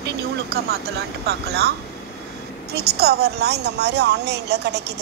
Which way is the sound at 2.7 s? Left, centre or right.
Right.